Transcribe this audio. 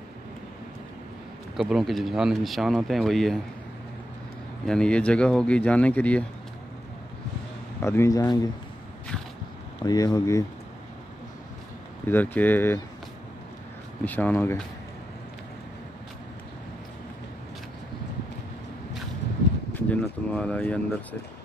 कब्रों के जो निशान होते हैं वही है, यानी ये जगह होगी जाने के लिए, आदमी जाएंगे, और ये होगी इधर के निशान हो गए। जन्नतुल मुअल्ला ये अंदर से।